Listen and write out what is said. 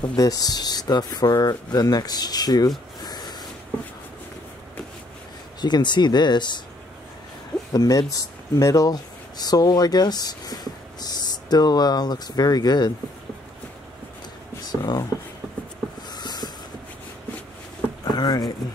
Of this stuff for the next shoe. As you can see this, the middle sole, I guess, still looks very good. So, all right.